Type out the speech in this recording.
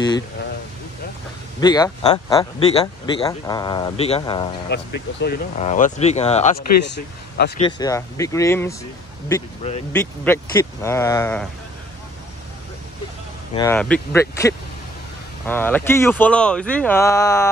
Big ah, huh? Huh? Big ah, big ah, ah, big ah. What's big also, you know? Ah, what's big? Ask Chris. Ask Chris, yeah. Big rims, big brake kit. Ah. Yeah, big brake kit. Ah, lucky you follow, you see? Ah.